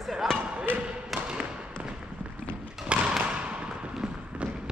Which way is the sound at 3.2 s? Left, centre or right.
Right.